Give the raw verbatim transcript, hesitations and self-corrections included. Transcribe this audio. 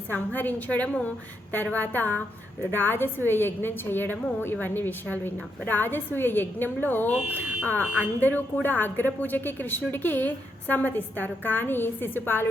సంహరించడము, తర్వాత రాజసూయ యజ్ఞం చేయడము, ఇవన్నీ విషయాలు విన్నాం. రాజసూయ యజ్ఞంలో అందరూ కూడా అగ్రపూజకి కృష్ణుడికి సమ్మతిస్తారు. కానీ శిశుపాలుడు.